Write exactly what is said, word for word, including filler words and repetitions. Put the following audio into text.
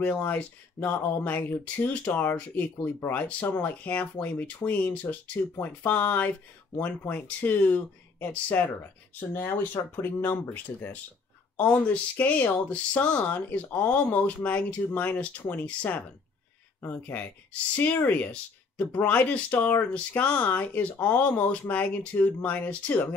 Realize not all magnitude two stars are equally bright. Some are like halfway in between, so it's two point five, one point two, et cetera. So now we start putting numbers to this. On the scale, the sun is almost magnitude minus twenty-seven. Okay, Sirius, the brightest star in the sky, is almost magnitude minus two. I'm